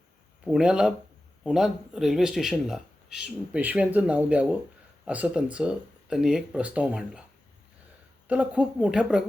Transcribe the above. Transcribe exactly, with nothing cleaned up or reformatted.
पुण्याला पुणा रेल्वे स्टेशनला श पेशव्यांचं नाव द्यावं असं त्यांचं त्यांनी एक प्रस्ताव मांडला. त्याला खूप मोठ्या प्र.